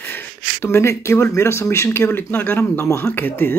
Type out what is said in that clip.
तो मैंने केवल, मेरा सबमिशन केवल इतना, अगर हम नमः कहते हैं।